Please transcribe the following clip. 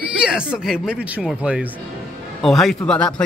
Yes! Okay, maybe two more plays. Oh, how you feel about that play?